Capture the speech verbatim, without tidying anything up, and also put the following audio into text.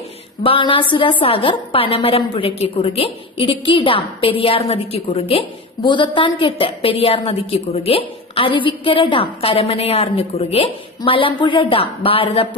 ബാണാസുര സാഗർ പനമരം പുഴയ്ക്ക് കുറുകെ, ഇടുക്കി ഡാം പെരിയാർ നദിക്ക് കുറുകെ, ഭൂതത്താൻകെട്ട് പെരിയാർ നദിക്ക് കുറുകെ, അരുവിക്കര ഡാം കരമനയാറിന് കുറുകെ, മലമ്പുഴ ഡാം ഭാരതപ്പുഴ.